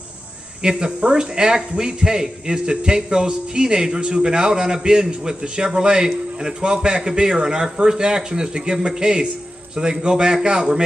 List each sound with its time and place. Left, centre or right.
0.6 s a man's voice: centre